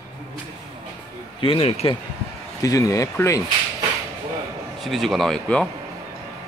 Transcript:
뒤에는 이렇게 디즈니의 플레인 시리즈가 나와 있고요.